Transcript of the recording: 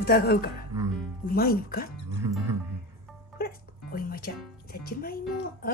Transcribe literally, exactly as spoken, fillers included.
疑うから。うん。うまいのか。うん。ほら、お芋ちゃん、さつまいも。